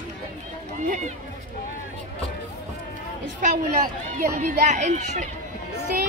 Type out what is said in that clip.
It's probably not gonna be that interesting.